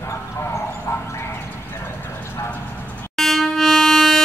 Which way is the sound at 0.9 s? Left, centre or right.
Left.